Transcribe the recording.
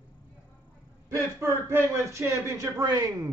Pittsburgh Penguins Championship ring.